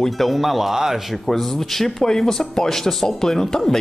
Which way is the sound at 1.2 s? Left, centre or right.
Centre.